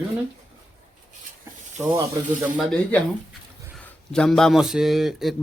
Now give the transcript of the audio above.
ને તો આપણે જો જમવા બેસી ગયા હું. જમવામાં છે એક.